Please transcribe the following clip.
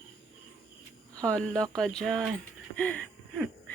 Hala ka dyan.